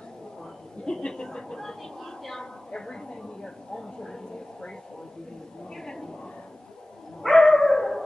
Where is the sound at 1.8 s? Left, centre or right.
Centre.